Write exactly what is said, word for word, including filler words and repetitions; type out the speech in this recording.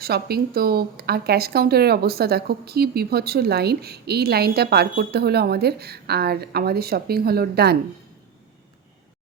Shopping. তো আর cash কাউন্টারের অবস্থা দেখো, কি বীভৎস লাইন। এই লাইনটা পার করতে হলো আমাদের, আর আমাদের শপিং হলো ডান।